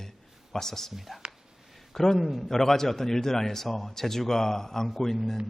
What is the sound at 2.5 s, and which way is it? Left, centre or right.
A man's voice, centre.